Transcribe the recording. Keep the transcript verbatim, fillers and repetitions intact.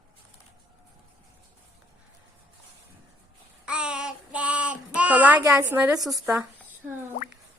Kolay gelsin Aras Usta. Sağ ol.